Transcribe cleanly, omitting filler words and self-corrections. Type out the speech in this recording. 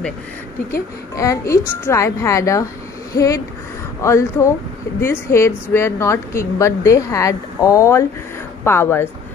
में, ठीक है। And each tribe had a head, although these heads were not king, but they had all powers.